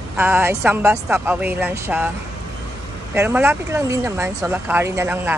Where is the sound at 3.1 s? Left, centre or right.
Centre.